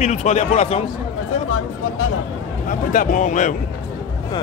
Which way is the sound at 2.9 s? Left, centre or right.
Left.